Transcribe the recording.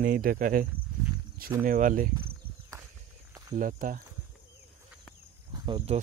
नहीं देखा है छूने वाले लता। और दोस्तों।